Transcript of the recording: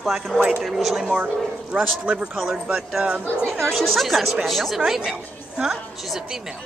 Black and white. They're usually more rust liver colored, but you know, she's some kind of spaniel, She's a female. Huh? She's a female.